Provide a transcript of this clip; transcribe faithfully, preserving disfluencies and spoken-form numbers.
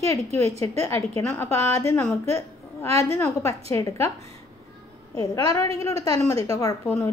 അടുക്കി വെച്ചിട്ട് അടിക്കണം. അപ്പോൾ ആദ്യം നമുക്ക് ആദ്യം നമുക്ക് പച്ച എടുക്കാം. ഏത് കളർ വേണമെങ്കിലും എടുത്താലും മതി കേട്ടോ, കുഴപ്പമൊന്നുമില്ല.